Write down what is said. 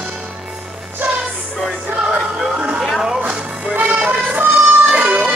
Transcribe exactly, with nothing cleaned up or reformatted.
Just Go ahead and get a mic, Bill. Go ahead and get a mic.